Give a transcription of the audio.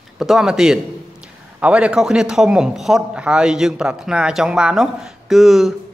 បន្តមកទៀត អ្វីដែលខុសគ្នាធំបំផុតហើយយើងប្រាថ្នាចង់បាននោះគឺ